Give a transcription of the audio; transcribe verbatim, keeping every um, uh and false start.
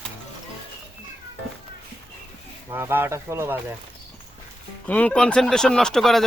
মা বারোটা ষোলো বাজে। হুম, কনসেন্ট্রেশন নষ্ট করা যাবে।